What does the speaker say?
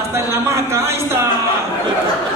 Hasta en la hamaca, ahí está.